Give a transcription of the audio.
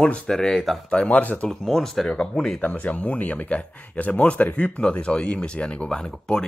Monstereita, tai Marsista tullut monsteri, joka munii tämmöisiä munia, ja se monsteri hypnotisoi ihmisiä niin kuin vähän niin kuin body.